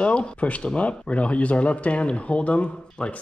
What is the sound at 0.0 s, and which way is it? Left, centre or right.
Speech, left.